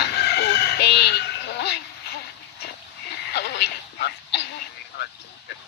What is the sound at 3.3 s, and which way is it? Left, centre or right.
Radio, left.